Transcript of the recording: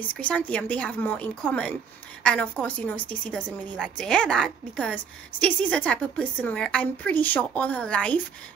Chrysanthemum, they have more in common. And of course, you know, Stacy doesn't really like to hear that, because Stacy's the type of person where I'm pretty sure all her life